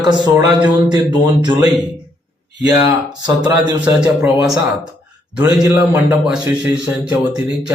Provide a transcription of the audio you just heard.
16 जून ते 2 जुलै या 17 दिवसाच्या प्रवासात धुळे जिल्हा मंडप असोसिएशनच्या वतीने.